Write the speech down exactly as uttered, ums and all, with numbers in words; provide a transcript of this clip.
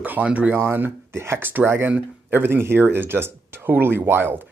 Chondrion, the Hex Dragon. Everything here is just totally wild.